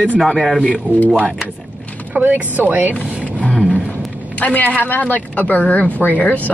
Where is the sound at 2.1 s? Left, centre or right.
Right.